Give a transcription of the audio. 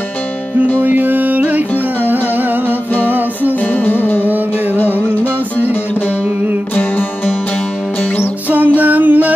Bu yürekte vefasızı bir anda siler. Son demler.